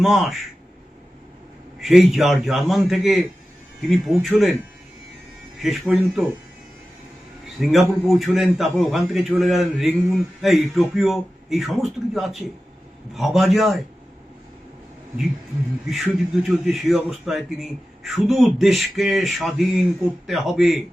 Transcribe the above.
মাস সেই জার্মান থেকে তিনি পৌঁছলেন, শেষ পর্যন্ত সিঙ্গাপুর পৌঁছলেন, তারপর ওখান থেকে চলে গেলেন রেঙ্গুন, এই টোকিও, এই সমস্ত কিছু আছে। ভাবা যায়, বিশ্বযুদ্ধ চলছে সেই অবস্থায় তিনি শুধু দেশকে স্বাধীন করতে হবে।